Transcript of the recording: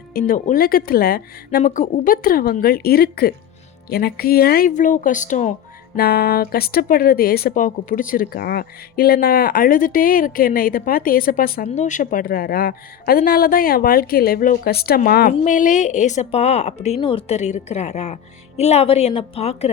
இந்த உலகத்தில் நமக்கு உபத்திரவங்கள் இருக்குது. எனக்கு ஏன் இவ்வளோ கஷ்டம்? நான் கஷ்டப்படுறது ஏசப்பாவுக்கு பிடிச்சிருக்கா? இல்லை நான் அழுதுகிட்டே இருக்கேன்னு இதை பார்த்து ஏசப்பா சந்தோஷப்படுறாரா? அதனால தான் என் வாழ்க்கையில் எவ்வளோ கஷ்டமா? உண்மையிலே ஏசப்பா அப்படின்னு ஒருத்தர் இருக்கிறாரா? இல்லை அவர் என்னை பார்க்குறாரா?